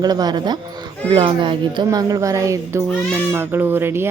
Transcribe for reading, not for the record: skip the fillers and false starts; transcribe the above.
ಮಂಗಳವಾರದ vlog ಆಗಿತ್ತು. ಮಂಗಳವಾರ ಎದ್ದು ನನ್ನ ಮಗಳು ರೆಡಿ.